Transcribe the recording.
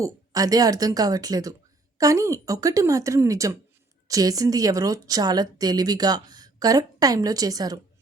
అదే అర్థం కావట్లేదు. కానీ ఒకటి మాత్రం నిజం, చేసింది ఎవరో చాలా తెలివిగా కరెక్ట్ టైంలో చేశారు.